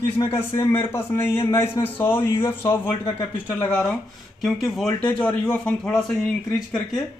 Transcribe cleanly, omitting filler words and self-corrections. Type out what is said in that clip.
इसमें का सेम मेरे पास नहीं है, मैं इसमें 100 UF 100 volt का कैपेसिटर लगा रहा हूँ, क्योंकि वोल्टेज और UF हम थोड़ा सा इंक्रीज करके।